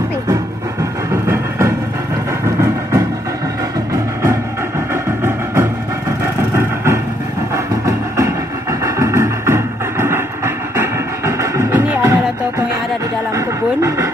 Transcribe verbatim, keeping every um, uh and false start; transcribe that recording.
Ini adalah tokong yang ada di dalam kebun.